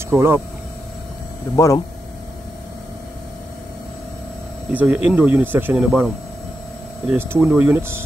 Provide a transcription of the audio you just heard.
Scroll up the bottom. These are your indoor unit section in the bottom. There's two indoor units.